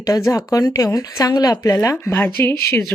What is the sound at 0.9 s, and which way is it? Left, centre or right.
Speech, left.